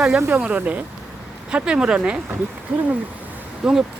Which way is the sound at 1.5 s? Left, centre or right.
Centre.